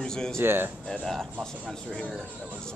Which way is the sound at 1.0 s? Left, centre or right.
Centre.